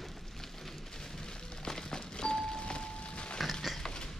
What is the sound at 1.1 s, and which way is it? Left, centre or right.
Music, centre.